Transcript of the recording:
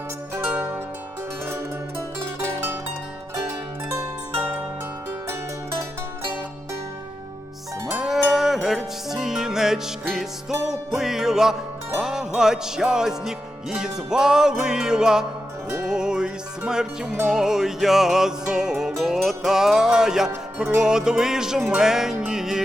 Смерть в сінечки ступила, багача з ніг і звалила. Ой, смерть моя золотая, продли ж мені.